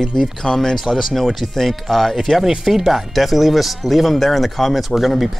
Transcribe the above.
Leave comments, let us know what you think. If you have any feedback, definitely leave them there in the comments. We're going to be